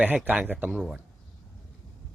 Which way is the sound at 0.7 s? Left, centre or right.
Centre.